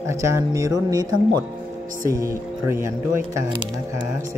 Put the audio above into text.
อาจารย์มีรุ่นนี้ทั้งหมด 4 เหรียญด้วยกันนะคะ